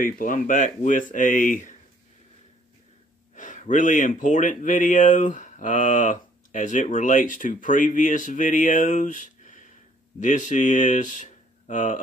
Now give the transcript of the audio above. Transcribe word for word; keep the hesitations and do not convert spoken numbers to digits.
People, I'm back with a really important video uh, as it relates to previous videos. This is uh,